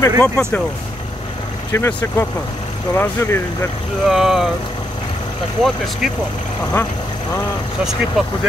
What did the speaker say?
Čime kopate ovo? Čime se kopa? Dolazili da... Takote, skipom. Aha. Sa skipa kud.